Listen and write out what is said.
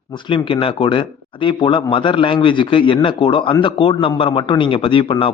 முஸ்லீம்க்கு என்ன கோடு, அதே போல் மதர் லாங்குவேஜுக்கு என்ன கோடோ அந்த கோட் நம்பரை மட்டும் நீங்கள் பதிவு பண்ணால்.